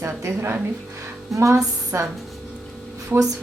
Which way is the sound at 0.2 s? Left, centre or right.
Right.